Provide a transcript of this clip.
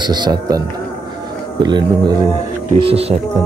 Sesatan, berlindung dari disesatkan.